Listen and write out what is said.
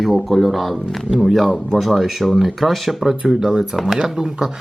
Його кольора, ну, я вважаю, що вони краще працюють, але це моя думка.